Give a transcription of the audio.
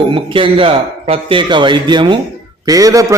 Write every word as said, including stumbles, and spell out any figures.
ముఖ్యంగా ప్రత్యేక వైద్యము, పేద.